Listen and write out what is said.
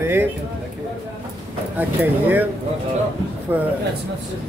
Akka-yi.